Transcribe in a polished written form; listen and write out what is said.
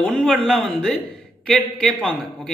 One வேர்ட்லாம் வந்து கேட்பாங்க. Okay.